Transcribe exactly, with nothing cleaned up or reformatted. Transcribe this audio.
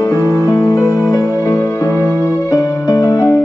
(no speech)